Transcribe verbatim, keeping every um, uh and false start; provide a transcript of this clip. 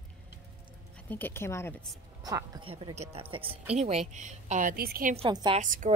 I think it came out of its pot. Okay, I better get that fixed. Anyway, uh, these came from Fast Growing.